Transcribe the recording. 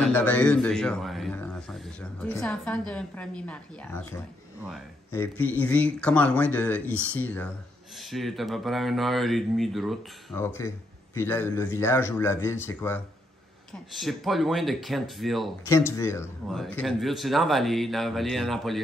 Il en avait une déjà. Fille, ouais. Un enfant déjà. OK. Deux enfants d'un premier mariage. OK. Ouais. Ouais. Et puis, il vit comment loin de ici, là? C'est à peu près 1h30 de route. OK. Puis là, le village ou la ville, c'est quoi? C'est pas loin de Kentville. Kentville. Ouais, Kentville, c'est dans la vallée Annapolis.